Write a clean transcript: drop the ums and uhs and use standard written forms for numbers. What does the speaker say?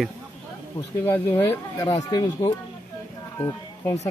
उसके बाद जो है रास्ते में उसको कौन सा।